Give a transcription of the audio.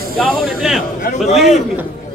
Y'all hold it down. Believe me.